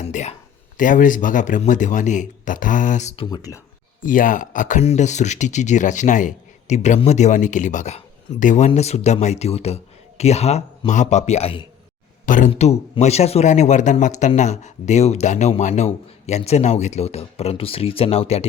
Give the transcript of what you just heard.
द्या. त्यावेळेस बघा ब्रह्मदेवाने तथास्तु म्हटलं. या अखंड सृष्टीची जी रचना आहे ती ब्रह्मदेवाने केली. बघा, देवांना सुद्धा माहिती होतं की हा महापापी आहे, परंतु महिषासुराने वरदान मागताना देव, दानव, मानव यांचं नाव घेतलं होतं, परंतु स्त्रीचं नाव त्या